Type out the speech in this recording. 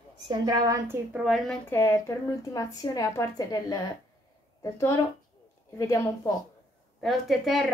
Si andrà avanti probabilmente per l'ultima azione a parte del Toro. E vediamo un po'. Belotti a terra.